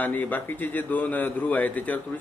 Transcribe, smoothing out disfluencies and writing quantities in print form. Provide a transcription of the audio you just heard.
आणि बाकीचे जे दोन ध्रुव आहेत त्याच्यावर थोडी.